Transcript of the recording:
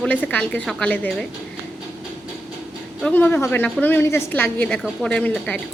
বলেছে কালকে সকালে দেবে। ওরকমভাবে হবে না, পুরো এমনি জাস্ট লাগিয়ে দেখো, পরে আমি টাইট।